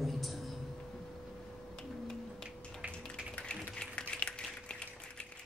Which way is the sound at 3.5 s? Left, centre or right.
Centre.